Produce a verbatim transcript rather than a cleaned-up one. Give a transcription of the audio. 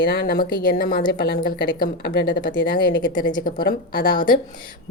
நமக்கு என்ன மாதிரி பலன்கள் கிடைக்கும் அப்படின்றத பற்றி தாங்க இன்றைக்கி தெரிஞ்சுக்க போகிறோம். அதாவது.